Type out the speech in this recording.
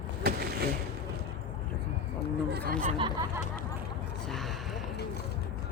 네, 여러분 너무너무 감사합니다. 자.